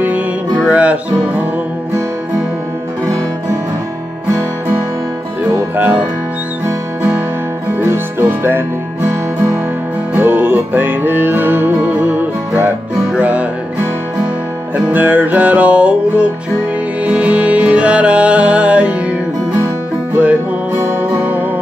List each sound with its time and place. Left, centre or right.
0.7 s music: centre
5.5 s music: right
7.8 s music: right
10.1 s music: right
14.9 s music: right
21.2 s music: right